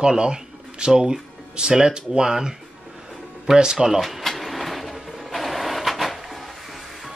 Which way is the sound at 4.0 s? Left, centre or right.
Centre.